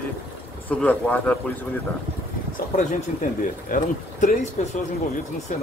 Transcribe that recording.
Sob a guarda da Polícia Militar. Só para a gente entender, eram três pessoas envolvidas no cenário.